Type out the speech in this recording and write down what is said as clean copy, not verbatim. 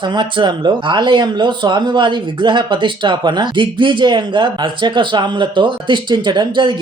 సంవత్సరంలో ఆలయంలో స్వామివారి విగ్రహ ప్రతిష్టాపన దిగ్విజయంగా అర్చక స్వాములతో ప్రతిష్ఠించడం జరిగింది.